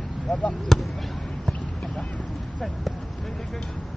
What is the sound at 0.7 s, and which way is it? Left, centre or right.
Basketball bounce, centre.